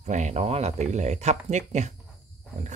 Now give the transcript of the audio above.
Và đó là tỷ lệ thấp nhất nha. Mình.